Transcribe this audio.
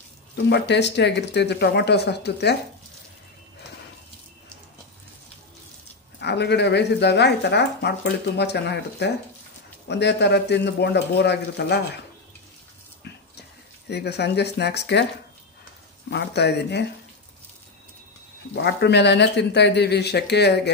ತುಂಬ ಟೇಸ್ಟಿಯಾಗಿರುತ್ತೆ ಇದು ಟೊಮೊಟೊ ಸಾಸ್ ಜೊತೆ. ಆಲೂಗಡ್ಡೆ ಬೇಯಿಸಿದಾಗ ಈ ಥರ ಮಾಡ್ಕೊಳ್ಳಿ, ತುಂಬ ಚೆನ್ನಾಗಿರುತ್ತೆ. ಒಂದೇ ಥರ ತಿಂದು ಬೋಂಡ ಬೋರ್ ಆಗಿರುತ್ತಲ್ಲ. ಈಗ ಸಂಜೆ ಸ್ನ್ಯಾಕ್ಸ್ಗೆ ಮಾಡ್ತಾಯಿದ್ದೀನಿ. ವಾಟ್ರ್ ಮೇಲೇ ತಿಂತಾಯಿದ್ದೀವಿ ಸೆಕೆಗೆ.